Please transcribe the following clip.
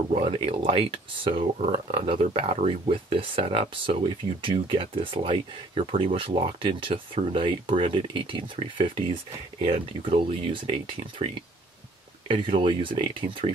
Run a light, so, or another battery with this setup. So if you do get this light, you're pretty much locked into ThruNite branded 18350s, and you can only use an 183 and you can only use an 18350